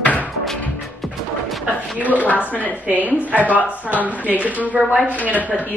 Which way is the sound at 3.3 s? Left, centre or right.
Right.